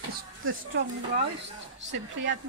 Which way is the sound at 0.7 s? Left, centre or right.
Right.